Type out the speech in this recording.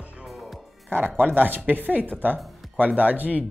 Cara, qualidade perfeita, tá? Qualidade.